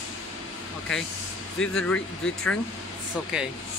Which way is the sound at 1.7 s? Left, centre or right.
Centre.